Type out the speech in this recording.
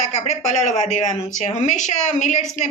આપણે પલળવા દેવાનું છે. હંમેશા મિલેટ્સને.